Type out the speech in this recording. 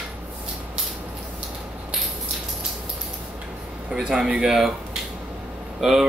Every time you go over.